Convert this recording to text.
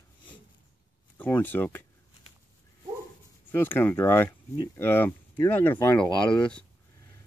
Cornsilk. Feels kind of dry. You're not going to find a lot of this.